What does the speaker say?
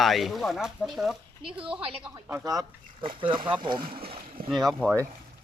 ดูก่อนนะเซิร์ฟ นี่คือหอยเล็กกับหอย เอาครับเซิร์ฟครับผม นี่ครับหอย